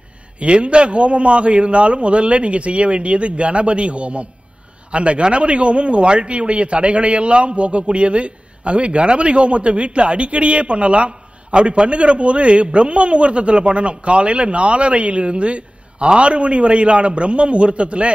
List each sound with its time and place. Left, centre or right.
0.4 s a man's voice: right